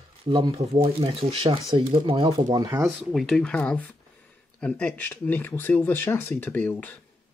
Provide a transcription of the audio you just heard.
lump of white metal chassis that my other one has, we do have an etched nickel silver chassis to build.